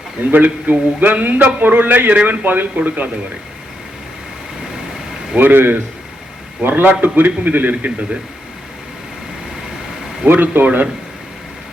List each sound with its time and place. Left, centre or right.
0.3 s a man's voice: right
5.4 s a man's voice: right
10.3 s a man's voice: right